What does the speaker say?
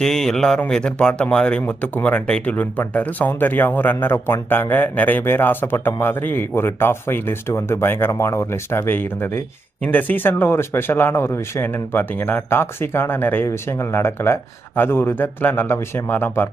எல்லாரும் எதிர்பார்த்த மாதிரி முத்துக்குமரன் டைட்டில் வின் பண்ணிட்டாரு. சௌந்தர்யாவும் ரன்னர் அப் பண்ணிட்டாங்க. நிறைய பேர் ஆசைப்பட்ட மாதிரி ஒரு டாப் 5 லிஸ்ட்டு வந்து பயங்கரமான ஒரு லிஸ்ட்டாகவே இருந்தது. இந்த சீசனில் ஒரு ஸ்பெஷலான ஒரு விஷயம் என்னென்னு பார்த்தீங்கன்னா, டாக்ஸிக்கான நிறைய விஷயங்கள் நடக்கலை. அது ஒரு விதத்தில் நல்ல விஷயமாக தான்.